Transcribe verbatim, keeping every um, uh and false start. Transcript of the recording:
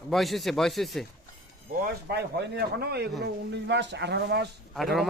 বয়স হয়েছে, বয়স হয়েছে? বয়স ভাই হয়নি এখনো, এগুলো উনিশ মাস, আঠারো মাস। আঠারো।